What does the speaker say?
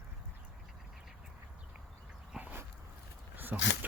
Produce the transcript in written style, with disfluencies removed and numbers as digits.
Some.